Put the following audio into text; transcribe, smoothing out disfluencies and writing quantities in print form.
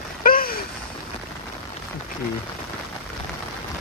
Okay.